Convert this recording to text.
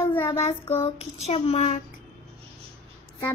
The bus go kitchen mark. The